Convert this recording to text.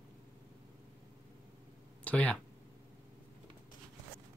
So yeah.